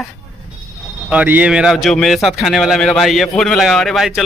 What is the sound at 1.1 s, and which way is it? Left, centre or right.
A man's voice, centre.